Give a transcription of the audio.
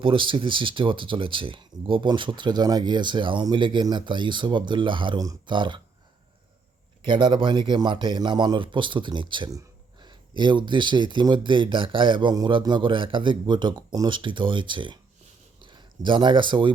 পরিস্থিতি সৃষ্টি হতে চলেছে। গোপন সূত্রে জানা গিয়েছে, আওয়ামী লীগের নেতা ইউসুফ আবদুল্লাহ হারুন তার ক্যাডার বাহিনীকে মাঠে নামানোর প্রস্তুতি নিচ্ছেন। এ উদ্দেশ্যে ইতিমধ্যেই ঢাকায় এবং মুরাদনগরে একাধিক বৈঠক অনুষ্ঠিত হয়েছে। জানা গেছে, ওই